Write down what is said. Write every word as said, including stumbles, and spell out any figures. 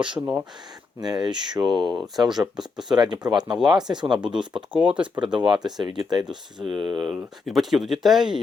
Що це вже безпосередньо приватна власність, вона буде успадковуватись, передаватися від дітей до від батьків до дітей.